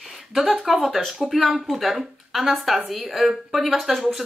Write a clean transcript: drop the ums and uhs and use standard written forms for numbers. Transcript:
Dodatkowo też kupiłam puder Anastazji, ponieważ też był